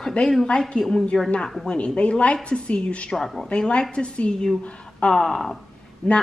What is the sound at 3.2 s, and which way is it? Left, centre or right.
Speech, centre.